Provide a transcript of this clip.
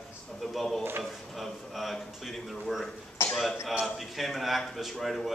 of the bubble of completing their work, but became an activist right away.